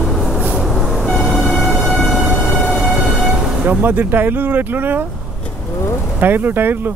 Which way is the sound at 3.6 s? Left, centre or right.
Right.